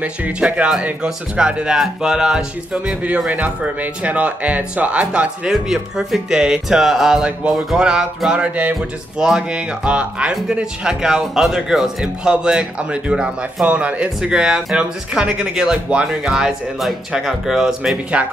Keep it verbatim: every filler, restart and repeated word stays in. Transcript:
Make sure you check it out and go subscribe to that. But uh, she's filming a video right now for her main channel, and so I thought today would be a perfect day to, uh, like, while we're going out throughout our day, we're just vlogging. Uh, I'm gonna check out other girls in public. I'm gonna do it on my phone, on Instagram, and I'm just kind of gonna get like wandering eyes and like check out girls, maybe cat